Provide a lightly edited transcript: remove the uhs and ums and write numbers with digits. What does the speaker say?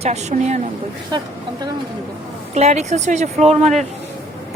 499। Sir, কম টাকার মধ্যে নেবো। ক্ল্যারিক্স হচ্ছে ওই যে ফ্লোরমারের।